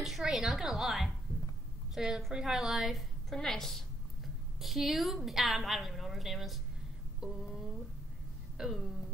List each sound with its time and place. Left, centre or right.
0.0 s a woman's voice: centre
7.2 s a sound: centre
8.5 s music: centre